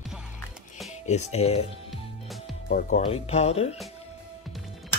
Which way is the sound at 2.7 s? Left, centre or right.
Left.